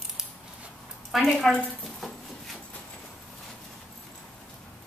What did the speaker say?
Find it, Carly.